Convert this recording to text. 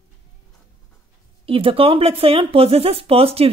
If the complex ion possesses positive